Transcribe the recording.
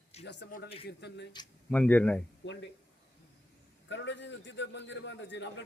जास्त मोठं कीर्तन नाही. मंदिर नाही. वन डे करोडोचे तिथं मंदिर बांधायचे आणि आपलं.